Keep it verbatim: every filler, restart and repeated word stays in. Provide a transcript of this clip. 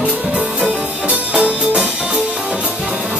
(no speech)